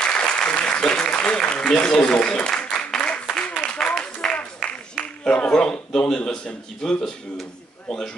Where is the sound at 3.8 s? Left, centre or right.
Left.